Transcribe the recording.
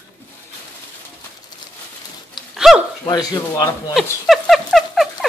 Why does he have a lot of points?